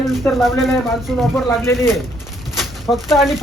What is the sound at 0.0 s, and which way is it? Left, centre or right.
Speech, centre.